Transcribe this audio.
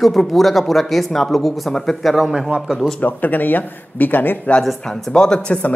को पूरा का पूरा केस मैं आप लोगों को समर्पित कर रहा हूं। मैं हूं आपका दोस्त डॉक्टर कन्हैया, बीकानेर राजस्थान से। बहुत अच्छे समय।